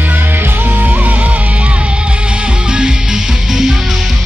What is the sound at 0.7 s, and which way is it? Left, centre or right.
Music, right.